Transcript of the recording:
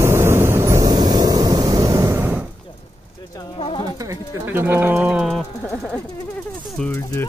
でもすげえ。